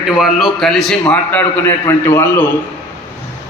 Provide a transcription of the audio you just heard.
వాళ్ళు కలిసి మాట్లాడుకునేటువంటి వాళ్ళు.